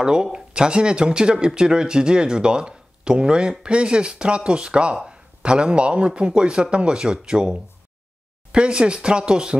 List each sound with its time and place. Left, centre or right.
0.0 s a man's voice: centre